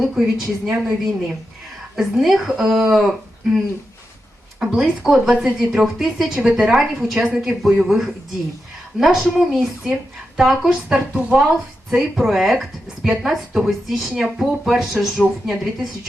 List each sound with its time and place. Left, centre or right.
0.0 s speech: centre
2.0 s speech: centre
4.6 s speech: centre
6.3 s speech: centre
11.9 s speech: centre